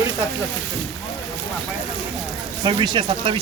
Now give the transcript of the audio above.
2627.